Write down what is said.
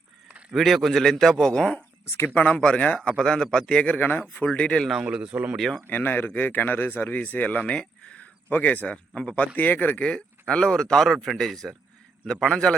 Video கொஞ்சம் லென்த்தாக போகும், ஸ்கிப் பண்ணாமல் பாருங்கள். அப்போ தான் இந்த 10 ஏக்கருக்கான ஃபுல் டீட்டெயில் நான் உங்களுக்கு சொல்ல முடியும். என்ன இருக்குது, கிணறு, சர்வீஸு எல்லாமே. ஓகே சார், நம்ம 10 ஏக்கருக்கு நல்ல ஒரு தார் road frontage sir. இந்த பனஞ்சாலை.